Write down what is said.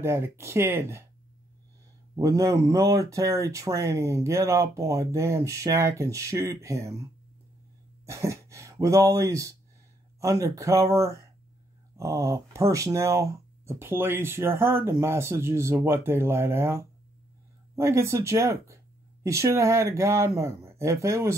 That a kid with no military training and get up on a damn shack and shoot him with all these undercover personnel, the police. You heard the messages of what they let out. I think it's a joke. He should have had a God moment. If it was